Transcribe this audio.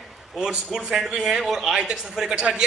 और school friend भी हैं और आज तक सफर इकट्ठा किया।